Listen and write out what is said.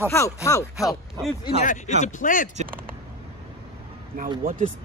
How? It's a plant. Now, what does